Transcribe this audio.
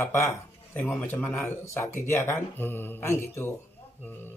Apa, tengok macam mana sakit dia kan, kan gitu.